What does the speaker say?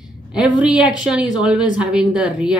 Every action is always having the reaction.